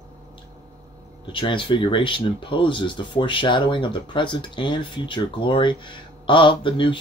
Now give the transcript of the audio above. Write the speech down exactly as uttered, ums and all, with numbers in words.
The Transfiguration imposes the foreshadowing of the present and future glory of the new